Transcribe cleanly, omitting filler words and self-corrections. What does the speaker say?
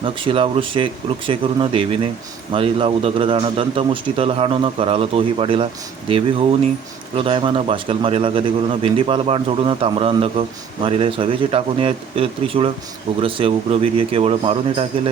नक्षिला वृक्षे करून देवीने मारिला उदग्र दाण दंत मुष्टीतल हाणून कराल तोही पाडिला. देवी होऊनी क्रोधायमान बाष्कल मारिला गदे करून भिंदीपाल बाण सोडून ताम्र अंधक मारिले सवेची टाकून त्रिशूळ उग्रस्य उग्रवीर्य केवळ मारून टाकिले.